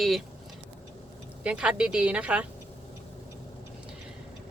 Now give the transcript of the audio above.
เลี้ยงคัดดีๆนะคะ